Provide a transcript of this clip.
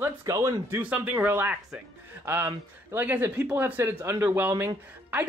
Let's go and do something relaxing. Like I said, people have said it's underwhelming. I